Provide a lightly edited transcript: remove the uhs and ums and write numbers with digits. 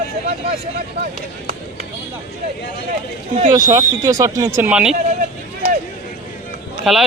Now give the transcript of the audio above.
তৃতীয় শটটি নিচ্ছেন মানিক। খেলায়।